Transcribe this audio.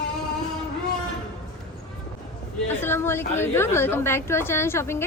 আসসালামু আলাইকুম everyone, welcome back to our channel shopping.